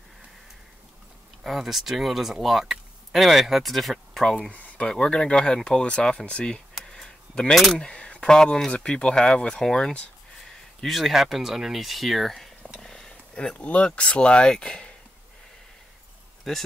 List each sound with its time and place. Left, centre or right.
1.4 s speech: centre
4.5 s speech: left
6.8 s a sound: centre
8.3 s speech: centre
10.8 s speech: centre
12.8 s a sound: centre
13.6 s speech: left
16.5 s speech: centre